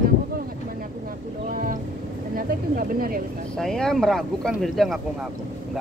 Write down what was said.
Oh, kalau nggak cuma ngaku-ngaku doang. Ternyata itu nggak benar ya Ustaz? Saya meragukan Wirda ngaku-ngaku.